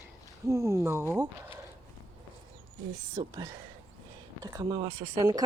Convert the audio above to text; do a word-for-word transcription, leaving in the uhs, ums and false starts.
No, jest super. Taka mała sosenka.